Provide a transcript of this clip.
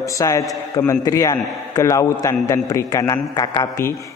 Website Kementerian Kelautan dan Perikanan KKP.